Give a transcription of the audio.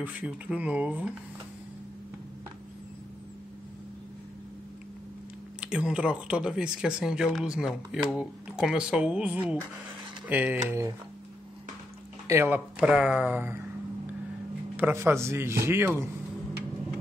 O filtro novo. Eu não troco toda vez que acende a luz, não. Como eu só uso ela pra fazer gelo.